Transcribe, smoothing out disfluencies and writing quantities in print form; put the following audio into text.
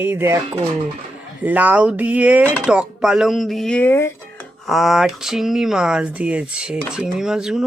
এই দেখো লাউ দিয়ে টক পালং দিয়ে আর চিংড়ি মাছ দিয়েছে। চিংড়ি মাছগুলো।